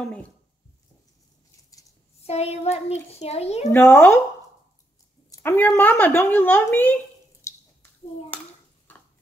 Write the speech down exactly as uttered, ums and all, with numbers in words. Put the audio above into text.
Me. So you let me kill you? No. I'm your mama. Don't you love me? Yeah.